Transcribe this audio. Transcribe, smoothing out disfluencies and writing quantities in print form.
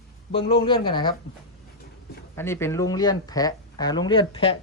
เบิ้งโรงเรือนกันนะครับ อันนี้เป็นโรงเรียนแพะโรงเรียนแพะ